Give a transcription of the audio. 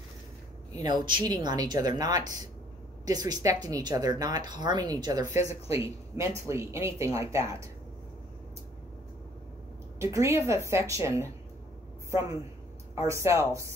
cheating on each other, not disrespecting each other, not harming each other physically, mentally, anything like that. Degree of affection from ourselves.